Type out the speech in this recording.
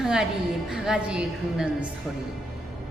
항아리 바가지 긁는 소리.